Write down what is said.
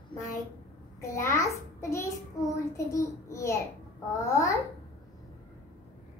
My class preschool 3 year old.